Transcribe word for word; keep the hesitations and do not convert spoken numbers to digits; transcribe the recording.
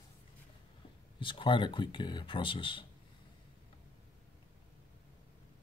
It's quite a quick uh, process.